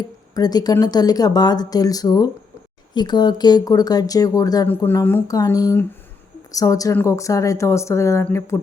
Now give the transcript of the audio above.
ప్రతి కన్న తల్లికి ఆ బాధ తెలుసు. ఇక కేక్ కూడా కట్ చేయకూడదు అనుకున్నాము, కానీ సంవత్సరానికి ఒకసారి అయితే వస్తుంది కదండి.